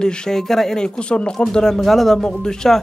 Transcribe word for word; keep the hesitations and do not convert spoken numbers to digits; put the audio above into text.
Sheegana inay kusoo noqon doonaan magaalada Muqdisho.